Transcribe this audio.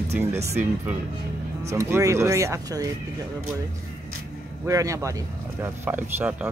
Thing the simple. Some people Where you actually pick up the bullet? Where on your body? I got 5 shot.